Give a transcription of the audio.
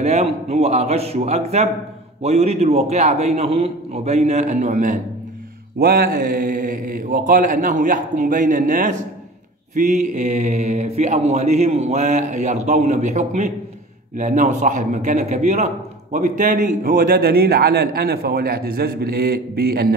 هو أغش وأكذب ويريد الوقيعة بينه وبين النعمان. وقال أنه يحكم بين الناس في أموالهم ويرضون بحكمه لأنه صاحب مكانة كبيرة، وبالتالي هو ده دليل على الأنفة والاعتزاز بالنفس.